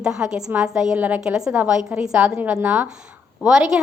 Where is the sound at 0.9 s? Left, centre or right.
Right.